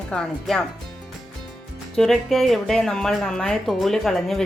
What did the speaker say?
കാണിക്കാം. ചുരക്ക ഇവിടെ നമ്മൾ നന്നായി തോല് കളഞ്ഞ്.